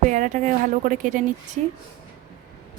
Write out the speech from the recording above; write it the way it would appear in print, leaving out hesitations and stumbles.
পেয়ারাটাকে ভালো করে কেটে নিচ্ছি।